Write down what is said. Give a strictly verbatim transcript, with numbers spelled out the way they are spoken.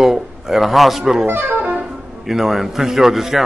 At a hospital, you know, in Prince George's County.